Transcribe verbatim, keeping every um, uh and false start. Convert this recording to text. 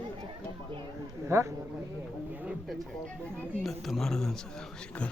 दत्त महाराजांचं शिखर.